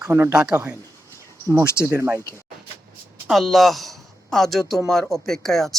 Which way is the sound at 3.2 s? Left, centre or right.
Centre.